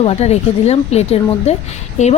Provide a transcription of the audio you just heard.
বাটা রেখে দিলাম প্লেটের মধ্যে। এবার।